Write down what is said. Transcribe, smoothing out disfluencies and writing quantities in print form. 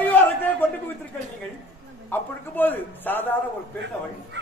அரக்கை கொண்டு குவித்திருக்க நீங்கள். அப்படி இருக்கும்போது சாதாரண ஒரு பெண் அவள்.